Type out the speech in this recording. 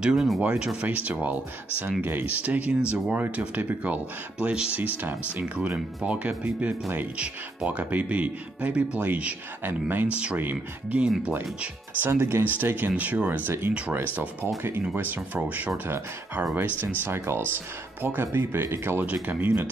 During Water Festival, Sandgain staking is a variety of typical pledge systems, including PolkaPepe Pledge, PolkaPepe, Pepe Pledge, and mainstream Gain Pledge. Sandgain staking ensures the interest of Polka investors through shorter harvesting cycles. PolkaPepe ecology community.